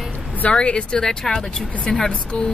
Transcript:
Zahria is still that child that you can send her to school.